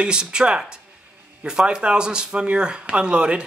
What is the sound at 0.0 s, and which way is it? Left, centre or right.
Speech, centre.